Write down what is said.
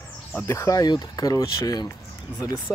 Отдыхают, короче, зависают.